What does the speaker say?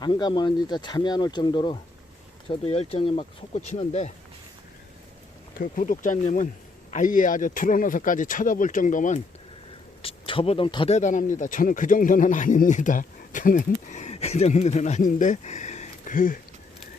안 가면 진짜 잠이 안 올 정도로 저도 열정이 막 솟구치는데, 그 구독자님은 아예 아주 드러나서까지 쳐다볼 정도면 저보다 더 대단합니다. 저는 그 정도는 아닙니다. 저는 그 정도는 아닌데, 그